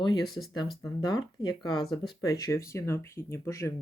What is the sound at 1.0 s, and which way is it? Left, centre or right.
Speech, left.